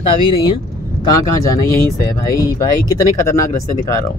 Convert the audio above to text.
बता भी नहीं है कहाँ कहाँ जाना है, यहीं से है भाई। भाई कितने खतरनाक रास्ते दिखा रहा हूँ।